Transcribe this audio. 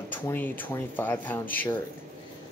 20, 25 pound shirt.